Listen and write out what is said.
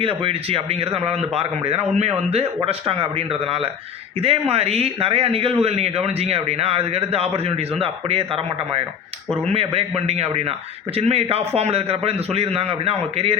கீழே போயிடுச்சு அப்படிங்கிறத நம்மளால் வந்து பார்க்க முடியுது. ஏன்னா உண்மையை வந்து உடச்சிட்டாங்க அப்படின்றதுனால. இதே மாதிரி நிறையா நிகழ்வுகள் நீங்கள் கவனிச்சிங்க அப்படின்னா அதுக்கடுத்து ஆப்பர்ச்சுனிட்டிஸ் வந்து அப்படியே தரமட்டமாயிரும். ஒரு உண்மையை பிரேக் பண்ணிட்டீங்க அப்படின்னா, இப்போ சின்மயி டாப் ஃபார்மில் இருக்கிறப்ப இந்த சொல்லியிருந்தாங்க அப்படின்னா அவங்க கெரியரே.